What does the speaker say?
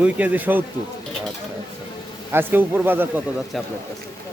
2 KG 70। আচ্ছা আচ্ছা। আজকে উপর বাজার কত যাচ্ছে আপনার কাছে?